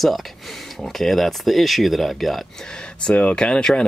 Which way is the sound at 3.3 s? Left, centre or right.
Centre.